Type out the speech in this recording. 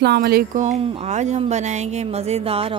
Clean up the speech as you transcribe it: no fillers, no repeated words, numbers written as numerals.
अस्सलाम वालेकुम। आज हम बनाएंगे मज़ेदार।